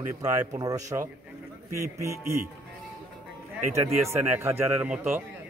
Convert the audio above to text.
উনি প্রায় 1500, PPE এটা দিয়েছেন 1000-এর মতো।